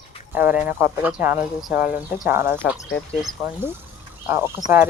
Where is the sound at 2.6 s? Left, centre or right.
Centre.